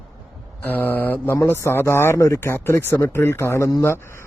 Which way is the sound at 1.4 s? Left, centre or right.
Left.